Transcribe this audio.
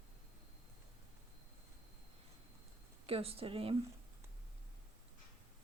Göstereyim.